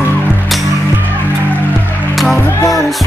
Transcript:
All about.